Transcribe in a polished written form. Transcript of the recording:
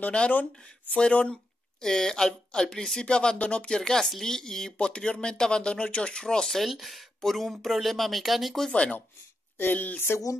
Abandonaron fueron, al principio abandonó Pierre Gasly y posteriormente abandonó George Russell por un problema mecánico. Y bueno, el segundo